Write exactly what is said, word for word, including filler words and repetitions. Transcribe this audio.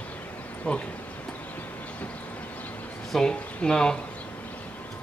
Okay. So now.